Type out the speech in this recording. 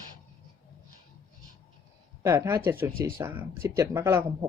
857043 17 มกราคม